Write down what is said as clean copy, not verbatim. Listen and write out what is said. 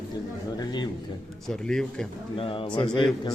З Орлівки. З Орлівки. Да, Це Орлівка.